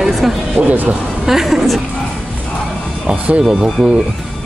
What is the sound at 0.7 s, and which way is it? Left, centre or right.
Speech, right.